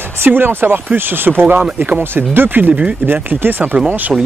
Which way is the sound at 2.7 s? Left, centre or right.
Right.